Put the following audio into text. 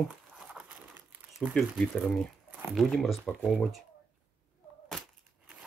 Супер твиттерами. Будем распаковывать.